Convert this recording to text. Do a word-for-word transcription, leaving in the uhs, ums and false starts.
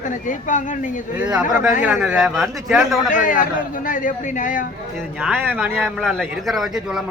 இத்தனை ஜெயிப்பாங்கன்னு நீங்க சொல்லி இது அப்புறம் பேசிக்கலாங்க. இதை வந்து சேர்ந்த உடனே பேசிக்கலாம். சொன்னா இது எப்படி நியாயம்? இது நியாயம் அநியாயம்லாம் இல்லை, இருக்கிற வச்சு சொல்ல.